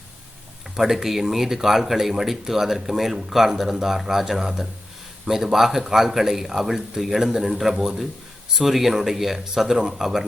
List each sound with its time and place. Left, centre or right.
0.8 s speech: centre